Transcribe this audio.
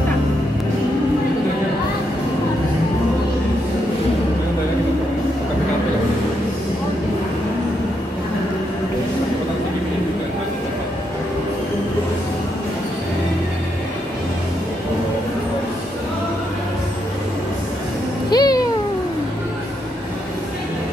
Here.